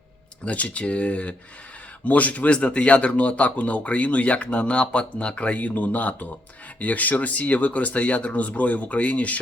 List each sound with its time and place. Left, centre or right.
0.4 s speech: left